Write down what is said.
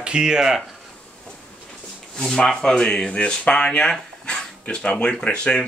Aquí un mapa de España que está muy presente.